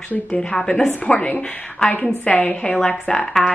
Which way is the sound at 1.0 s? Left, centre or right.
Left.